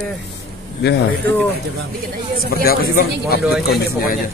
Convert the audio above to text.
Ya. Itu seperti apa sih, Bang? Update kondisinya aja.